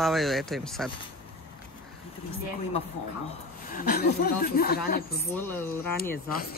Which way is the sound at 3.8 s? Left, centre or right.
Left.